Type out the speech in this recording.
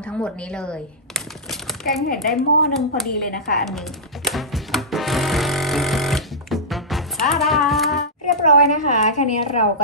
ทั้งหมดนี้เลย แกงเห็ดได้หม้อหนึ่งพอดีเลยนะคะ อันนี้ ชาดา เรียบร้อยนะคะ แค่นี้เราก็